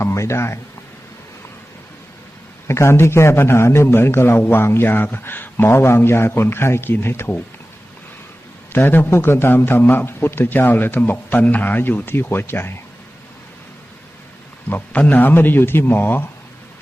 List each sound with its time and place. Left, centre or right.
0.0 s speech: left
2.6 s a man's voice: left
8.7 s a man's voice: left
14.7 s a man's voice: left